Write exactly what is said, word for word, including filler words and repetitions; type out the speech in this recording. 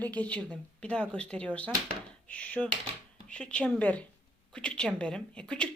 Geçirdim. Bir daha gösteriyorsam şu şu çember, küçük çemberim, küçük.